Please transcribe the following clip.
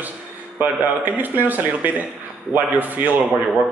But can you explain us a little bit what your field or what your work